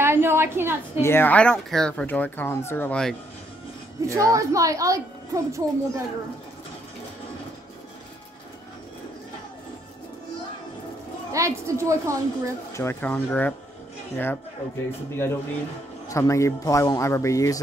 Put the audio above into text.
I know, I cannot stand. Yeah, I don't care for Joy-Cons. They're like... Controller's my... I like Pro Controller more better. That's the Joy-Con grip. Joy-Con grip. Yep. Okay, something I don't need. Something you probably won't ever be using.